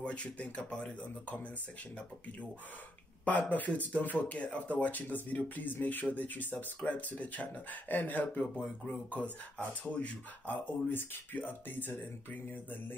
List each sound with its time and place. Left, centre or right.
0.0 s speech: left
3.3 s speech: left